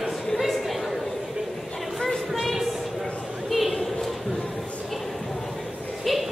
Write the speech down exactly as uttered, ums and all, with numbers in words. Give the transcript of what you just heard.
Kristen. And in first place, Keith. Keith.